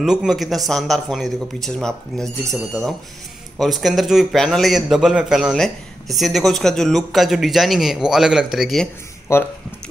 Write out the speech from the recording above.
Look में कितना शानदार फ़ोन है, देखो पीछे से मैं आपको नज़दीक से बताता हूँ। और इसके अंदर जो ये पैनल है ये डबल में पैनल है। जैसे देखो इसका जो लुक का जो डिजाइनिंग है वो अलग अलग तरह की है। और